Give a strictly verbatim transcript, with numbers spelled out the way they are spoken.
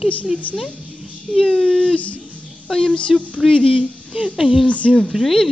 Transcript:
Śliczne? Yes, I am so pretty. I am so pretty.